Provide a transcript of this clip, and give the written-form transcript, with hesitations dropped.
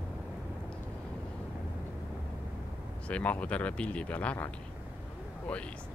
See ei mahu terve pildi peale äragi. Oi.